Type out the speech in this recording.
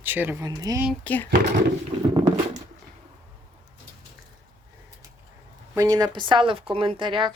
Червоненькі. Мені написали в коментарях,